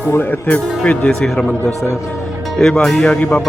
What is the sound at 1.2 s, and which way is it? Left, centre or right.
Speech, centre.